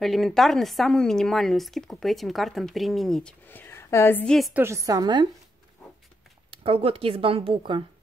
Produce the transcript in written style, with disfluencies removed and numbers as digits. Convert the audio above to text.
Элементарно самую минимальную скидку по этим картам применить. Здесь то же самое. Колготки из бамбука.